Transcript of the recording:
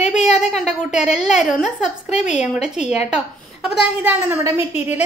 ചെയ്യാതെ കണ്ട കൂട്ടുകാരെല്ലാവരും ഒന്ന് സബ്സ്ക്രൈബ് ചെയ്യാൻ കൂടെ ചെയ്യാം കേട്ടോ. അപ്പോൾ ഇതാണ് നമ്മുടെ മെറ്റീരിയൽ.